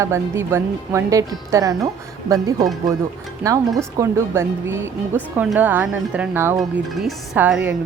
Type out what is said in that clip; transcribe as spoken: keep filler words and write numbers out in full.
ಬಂದು one one day trip ಥರನೂ ಬಂದು ಹೋಗ್ಬೋದು. ನಾವು ಮುಗಿಸ್ಕೊಂಡು ಬಂದ್ವಿ. ಮುಗಿಸ್ಕೊಂಡು ಆ ನಂತರ ನಾವು ಹೋಗಿದ್ವಿ ಸಾರಿ ಅಂಗಡಿ.